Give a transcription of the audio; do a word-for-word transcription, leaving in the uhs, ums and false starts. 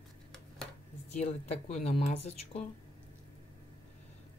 Сделать такую намазочку.